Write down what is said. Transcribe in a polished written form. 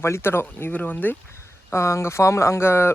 வழித்தடம். இவர் வந்து அங்கே ஃபார்மில் அங்கே.